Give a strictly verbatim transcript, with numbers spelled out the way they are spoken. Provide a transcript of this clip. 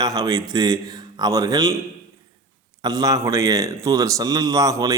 வைத்து அவர்கள் அல்லாஹுடைய தூதர் ஸல்லல்லாஹு அலைஹி.